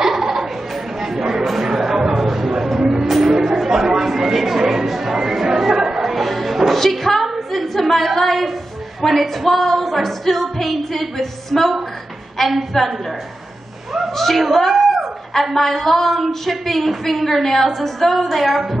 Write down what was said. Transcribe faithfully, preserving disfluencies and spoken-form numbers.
She comes into my life when its walls are still painted with smoke and thunder. She looks at my long chipping fingernails as though they are